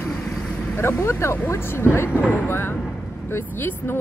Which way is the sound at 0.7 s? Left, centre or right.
Left.